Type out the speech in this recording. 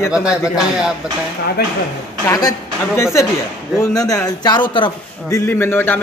बताएं, आप बताएं। कागज पर है, कागज अब जैसे भी है वो न चारों तरफ दिल्ली में, नोएडा में।